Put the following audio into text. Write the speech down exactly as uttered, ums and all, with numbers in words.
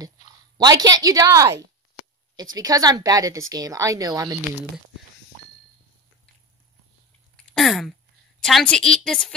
Why can't you die? It's because I'm bad at this game. I know I'm a noob. Time to eat this food.